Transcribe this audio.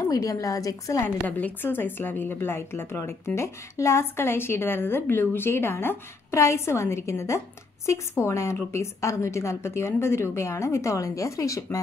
Medium, large, XL and XXL സൈസിൽ available ആയിട്ടുള്ള പ്രോഡക്റ്റിന്റെ last colour shade വരുന്നത് ബ്ലൂ ഷെയ്ഡാണ്. പ്രൈസ് വന്നിരിക്കുന്നത് 649 റുപ്പീസ്, 649 രൂപയാണ്, with all India free shipment.